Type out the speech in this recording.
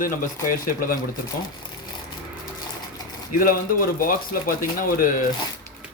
நம்ம ஸ்கொயர் ஷேப்பில் தான் கொடுத்துருக்கோம். இதில் வந்து ஒரு பாக்ஸில் பார்த்தீங்கன்னா ஒரு